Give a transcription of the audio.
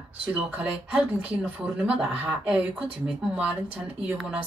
Sidoo kale halgankii nafuurnimada ahaa ee ay ku timid maalintan iyo.